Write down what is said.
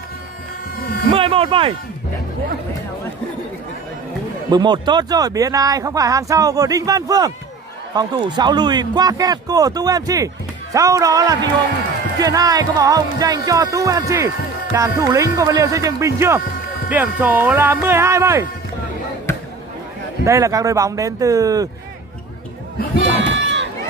11-7. Bước 1 tốt rồi, biến ai không phải hàng sau của Đinh Văn Phương. Phòng thủ sáu lùi quá khét của Tu MC. Sau đó là tình huống chuyền hai của Bảo Hồng dành cho Tu MC, đàn thủ lĩnh của vật liệu xây dựng Bình Dương. Điểm số là 12-7. Đây là các đội bóng đến từ.